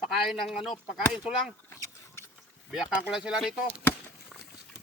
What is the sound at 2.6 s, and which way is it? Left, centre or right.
Speech, centre.